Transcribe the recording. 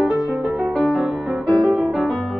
(no speech)